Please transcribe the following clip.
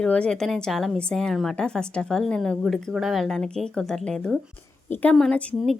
ఈ రోజు అయితే నేను చాలా మిస్ అయ్యాను అనమాట. First of all నేను గుడికి కూడా వెళ్ళడానికి కుదరలేదు. ఇక మన చిన్ని.